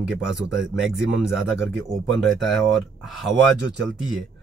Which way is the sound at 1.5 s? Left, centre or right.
Centre.